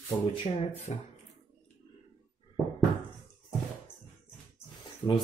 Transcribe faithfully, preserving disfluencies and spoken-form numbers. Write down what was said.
Получается. Но